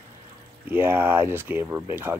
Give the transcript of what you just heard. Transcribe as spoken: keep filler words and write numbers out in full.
Yeah, I just gave her a big hug.